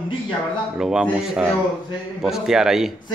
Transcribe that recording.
Lo vamos a postear ahí.